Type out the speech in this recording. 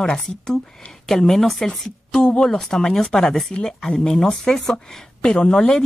Ahora sí tú, que al menos él sí tuvo los tamaños para decirle al menos eso, pero no le